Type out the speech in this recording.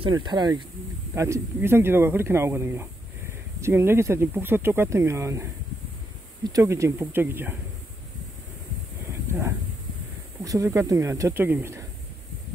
선을 타라. 위성지도가 그렇게 나오거든요. 지금 여기서 지금 북서쪽 같으면 이쪽이 지금 북쪽이죠. 자, 북서쪽 같으면 저쪽입니다.